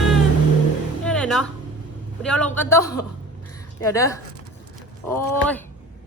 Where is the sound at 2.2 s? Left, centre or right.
Centre.